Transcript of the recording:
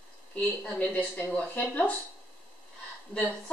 Aquí también les tengo ejemplos. The